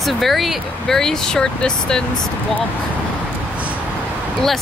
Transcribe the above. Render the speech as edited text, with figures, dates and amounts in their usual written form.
It's a very, very short distance walk. Less